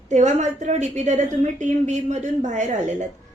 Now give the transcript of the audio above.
तेव्हा मात्र डीपी दादा तुम्ही टीम बी मधून बाहेर आलेलात.